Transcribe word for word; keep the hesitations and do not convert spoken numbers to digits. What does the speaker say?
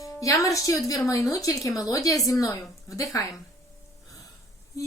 Я мерщій у двір майну, тільки мелодія зі мною. Вдихаємо.